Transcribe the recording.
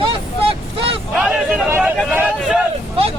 Success.